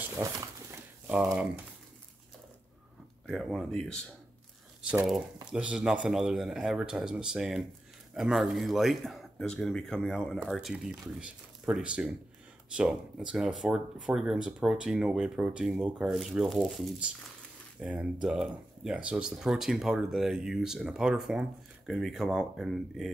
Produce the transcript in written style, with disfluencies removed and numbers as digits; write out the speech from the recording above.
Stuff. I got one of these. So this is nothing other than an advertisement saying MRELight is going to be coming out in RTD pretty soon. So it's going to have 40 grams of protein, no whey protein, low carbs, real whole foods. And yeah, so it's the protein powder that I use in a powder form. Going to be come out in a